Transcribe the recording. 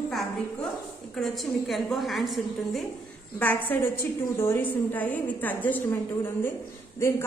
Fabric. ఇక్కడ వచ్చి మీకు ఎల్బో హ్యాండ్స్ ఉంటుంది. బ్యాక్ సైడ్ వచ్చి 2 డోరీస్ ఉంటాయి, విత్ అడ్జస్ట్మెంట్ కూడా ఉంది. దీని.